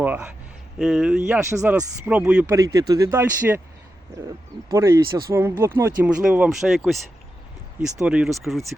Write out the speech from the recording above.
Я ще зараз спробую перейти туди далі. Пориюся в своєму блокноті, можливо, вам ще якусь історію розкажу цікаву.